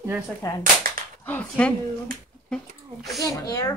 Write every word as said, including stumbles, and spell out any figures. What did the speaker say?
There's a can. Two. Again, air.